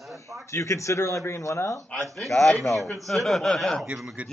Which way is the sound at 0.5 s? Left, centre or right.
Left.